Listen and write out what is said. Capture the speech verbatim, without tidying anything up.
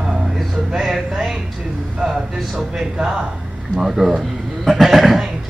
Uh, it's a bad thing to uh, disobey God. My God. Mm-hmm. Bad thing.